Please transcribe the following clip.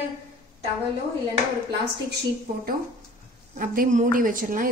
டவலோ இல்லைன்னா ஒரு plastic sheet photo அப்படியே மூடி வச்சிடலாம்.